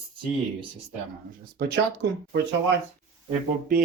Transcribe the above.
З цією системою вже. Спочатку почалась епопея.